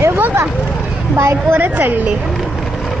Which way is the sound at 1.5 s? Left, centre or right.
Right.